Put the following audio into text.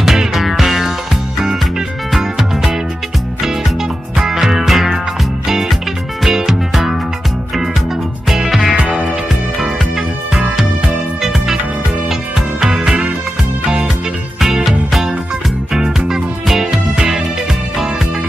(no speech)